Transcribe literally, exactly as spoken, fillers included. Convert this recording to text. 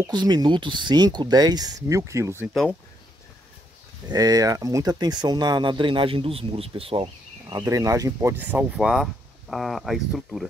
Poucos minutos, cinco, dez mil quilos. Então, é, muita atenção na, na drenagem dos muros, pessoal. A drenagem pode salvar a, a estrutura.